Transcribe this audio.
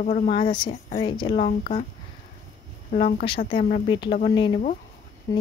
বড় মাছ আছে। আর এই যে লঙ্কা, লঙ্কার সাথে আমরা বিট লবণ নিয়ে নেব।